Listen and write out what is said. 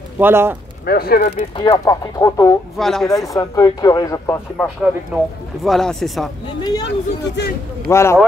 Voilà. Merci à l'abbé Pierre, parti trop tôt. Voilà. Il était là, il s'est un peu écœuré, je pense. Il marcherait avec nous. Voilà, c'est ça. Les meilleurs nous ont quittés. Voilà.